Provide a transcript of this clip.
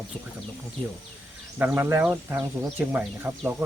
สุขให้กับนักท่องเที่ยว ดังนั้นแล้วทางสวนสัตว์เชียงใหม่นะครับเราก็